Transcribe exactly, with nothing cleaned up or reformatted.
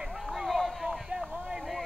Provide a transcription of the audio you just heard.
Three yards off that line.